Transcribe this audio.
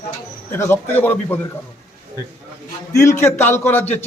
এটা সব থেকে বড় বিপদের কারণ। তিলকে তাল করার যে।